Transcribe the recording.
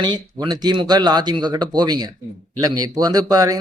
ஒன்று திமுக இல்லை அதிமுக கிட்ட போவீங்க. இல்லை இப்போ வந்து பாத்தீங்கன்னா.